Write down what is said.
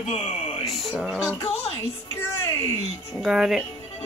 So, of course. Great. Got it.